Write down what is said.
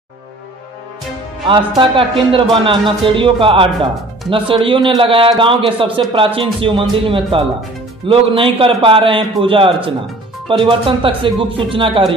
आस्था का केंद्र बना नशेड़ियों का अड्डा। नशेड़ियों ने लगाया गांव के सबसे प्राचीन शिव मंदिर में ताला। लोग नहीं कर पा रहे हैं पूजा अर्चना। परिवर्तन तक से गुप्त सूचना का।